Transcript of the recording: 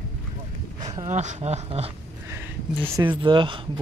This is the